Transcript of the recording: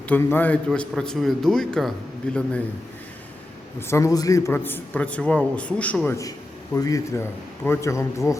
То навіть ось працює дуйка біля неї. В санвузлі працював осушувач повітря протягом 2